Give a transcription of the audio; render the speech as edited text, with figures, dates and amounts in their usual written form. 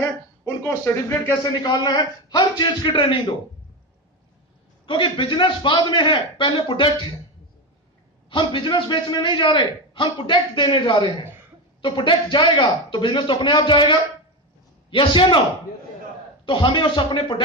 है, उनको सर्टिफिकेट कैसे निकालना है, हर चीज की ट्रेनिंग दो, क्योंकि बिजनेस बाद में है, पहले प्रोडक्ट है। हम बिजनेस बेचने नहीं जा रहे, हम प्रोडक्ट देने जा रहे हैं। तो प्रोडक्ट जाएगा तो बिजनेस तो अपने आप जाएगा, यस या नो? तो हमें उस अपने प्रोडक्ट।